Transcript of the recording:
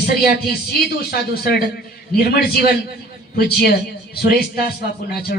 કેસરિયાથી સીધું સાદું સરળ નિર્મળ જીવન પૂજ્ય સુરેશદાસ બાપુના ચરણો.